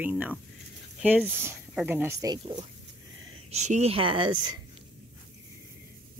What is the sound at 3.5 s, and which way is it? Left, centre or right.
Speech, right.